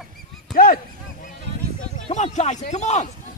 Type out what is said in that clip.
Good. Come on, Kaiser, come on.